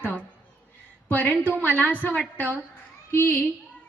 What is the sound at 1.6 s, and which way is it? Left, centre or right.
Speech, left.